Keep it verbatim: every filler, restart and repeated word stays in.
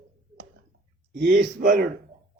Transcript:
ఈశ్వరుడు.